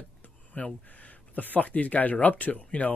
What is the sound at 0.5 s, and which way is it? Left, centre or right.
Speech, left.